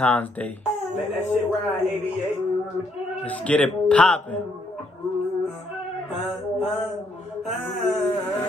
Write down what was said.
Valentine's Day. Let that shit ride, 88. Let's get it poppin'.